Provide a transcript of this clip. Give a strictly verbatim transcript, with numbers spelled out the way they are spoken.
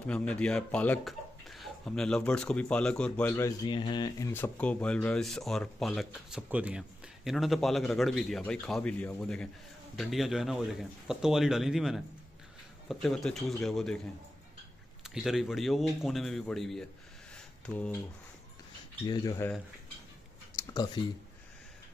में हमने दिया है पालक। हमने लव बर्ड्स को भी पालक और बॉयल राइस दिए हैं, इन सबको बॉयल राइस और पालक सबको दिए हैं। इन्होंने तो पालक रगड़ भी दिया भाई, खा भी लिया। वो देखें डंडियाँ जो है ना, वो देखें पत्तों वाली डाली थी मैंने, पत्ते पत्ते चूस गए। वो देखें इधर ही पड़ी है, वो कोने में भी पड़ी हुई है। तो ये जो है काफ़ी।